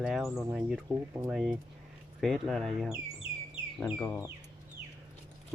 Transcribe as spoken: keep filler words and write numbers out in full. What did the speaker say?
แล้วลงใน YouTube ลงใน เฟซอะไรครับ นั่นก็